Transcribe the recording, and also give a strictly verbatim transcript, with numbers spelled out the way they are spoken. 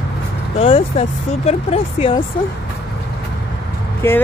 Todo está súper precioso. Qué